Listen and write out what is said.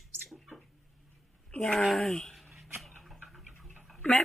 Rồi. Mẹ.